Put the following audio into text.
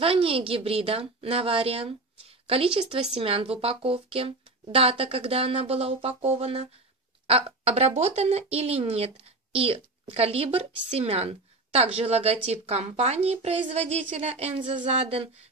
Название гибрида Навария, количество семян в упаковке, дата, когда она была упакована, обработана или нет, и калибр семян. Также логотип компании-производителя Энзо Заден.